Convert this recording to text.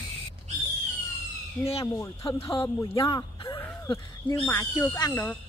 Nghe mùi thơm thơm mùi nho nhưng mà chưa có ăn được.